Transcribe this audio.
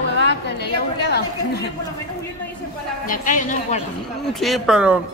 Huevada que le dio un. Ya cayó, no me acuerdo. Sí, pero.